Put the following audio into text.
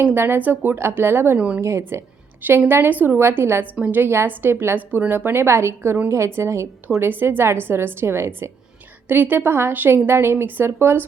शेंगदाण्याचं कूट आपल्याला बनवून घ्यायचं आहे. शेंगदाणे सुरुवातीलाच म्हणजे या स्टेपलाच पूर्णपणे बारीक करून घ्यायचे नाहीत, थोडेसे जाडसरच ठेवायचे. तर इथे पहा, शेंगदाणे मिक्सर पल्स.